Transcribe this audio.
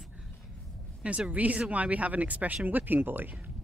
There's a reason why we have an expression, whipping boy.